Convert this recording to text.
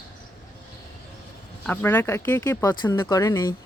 আপনারা কে কে পছন্দ করেন এই?